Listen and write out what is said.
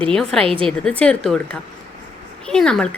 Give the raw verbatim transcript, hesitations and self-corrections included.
Fry ചെയ്തത് ചേർത്ത് കൊടുക്കാം. ഇനി നമ്മൾക്ക്.